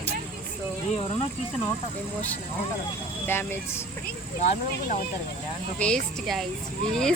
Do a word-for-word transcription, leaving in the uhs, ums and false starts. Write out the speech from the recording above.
So ఎవరన్నా చూసి నవ్వుతారు. Emotional damage. Waste guys, waste.